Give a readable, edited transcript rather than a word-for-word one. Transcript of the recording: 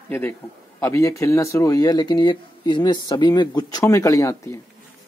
ये देखो अभी ये खिलना शुरू हुई है, लेकिन ये इसमें सभी में गुच्छों में कलियां आती हैं।